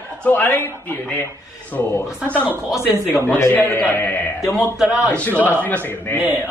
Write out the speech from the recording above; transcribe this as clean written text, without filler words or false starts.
そう、あれっていうね。そう。まさかのこう先生が間違えるかって思ったら、一瞬ちょっと焦りましたけどね。ね。